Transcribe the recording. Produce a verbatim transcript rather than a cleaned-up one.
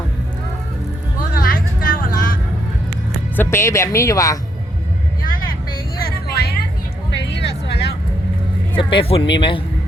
หัวกระไรคือเก้าอะละ สเปรย์แบบนี้อยู่ว่ะ นี่แหละเปนี่แหละสวยเปนี่แหละสวยแล้ว สเปรย์ฝุ่นมีไหม